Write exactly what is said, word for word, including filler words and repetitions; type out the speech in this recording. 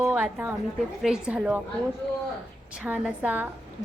आता आम्ही ते फ्रेश झालो आहोत. छान असा.